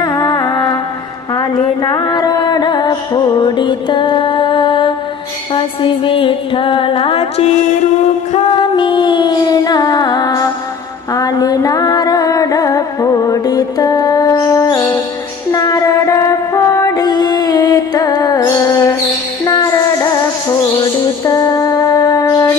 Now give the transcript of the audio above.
आली नारळ फोडीत. अशी विठ्ठलाची रुखमीना आली नारळ फोडीत, नारळ फोडीत, नारळ फोडीत.